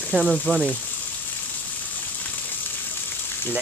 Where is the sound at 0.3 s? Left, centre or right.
Centre.